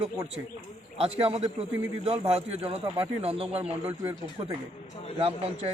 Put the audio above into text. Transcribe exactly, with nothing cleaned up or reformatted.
করছে। আজকে আমাদের প্রতিনিধি দল ভারতীয় জনতা পার্টি নন্দনগড় মণ্ডল টু এর পক্ষ থেকে গ্রাম পঞ্চায়েত।